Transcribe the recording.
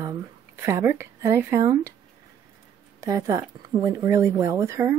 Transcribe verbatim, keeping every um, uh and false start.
Um, fabric that I found that I thought went really well with her.